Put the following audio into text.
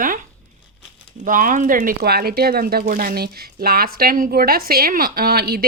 బాగుందండి క్వాలిటీ అదంతా కూడా. లాస్ట్ టైం కూడా సేమ్ ఇదే.